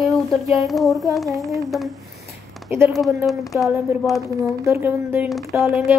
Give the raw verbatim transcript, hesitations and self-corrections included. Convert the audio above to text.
उधर जाएंगे और क्या जाएंगे, एकदम इधर के बंदे को निपटा लें, फिर बाद में उधर के बंदे भी निपटा लेंगे।